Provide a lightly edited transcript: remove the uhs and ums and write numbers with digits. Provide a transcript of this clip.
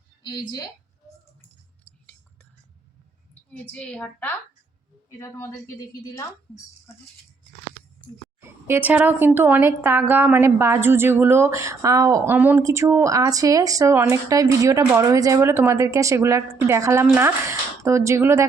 এই যে এই হারটা, এটা তোমাদেরকে দেখিয়ে দিলাম। এছাড়াও কিন্তু অনেক তাগা মানে বাজু যেগুলো অমন কিছু আছে, সো অনেকটাই ভিডিওটা বড় হয়ে যায় বলে তোমাদেরকে সেগুলো আর দেখালাম না। তো যেগুলো।